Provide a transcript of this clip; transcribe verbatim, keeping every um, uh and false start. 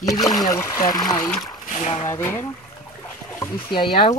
Y viene a buscar maíz al lavadero. Y si hay agua.